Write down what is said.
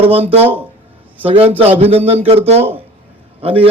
मानतो, सगळ्यांचं अभिनंदन करतो आणि.